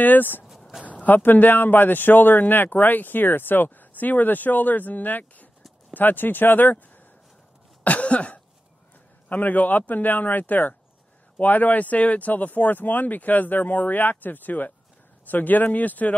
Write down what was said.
Is up and down by the shoulder and neck right here. So see where the shoulders and neck touch each other? I'm going to go up and down right there. Why do I save it till the fourth one? Because they're more reactive to it. So get them used to it.